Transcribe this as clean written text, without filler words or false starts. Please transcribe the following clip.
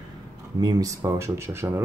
ממספר השעות שהשנה.